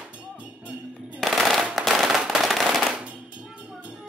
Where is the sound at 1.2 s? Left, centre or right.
Centre.